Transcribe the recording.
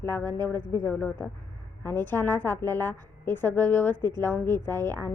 लागन तेवढंच भिजवलं होतं. आणि छान असं आपल्याला हे सगळं व्यवस्थित लावून घ्यायचं आहे. आणि.